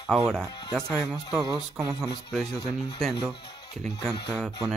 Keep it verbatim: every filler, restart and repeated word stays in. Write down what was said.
Ahora, ya sabemos todos cómo son los precios de Nintendo, que le encanta poner.